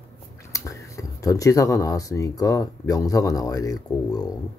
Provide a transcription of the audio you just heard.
전치사가 나왔으니까 명사가 나와야 될 거고요.